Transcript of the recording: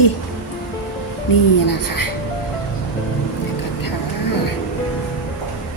นี่นะคะ เดี๋ยวก่อนค่ะ